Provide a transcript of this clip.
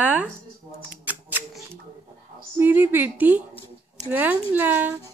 मेरी बेटी रमला।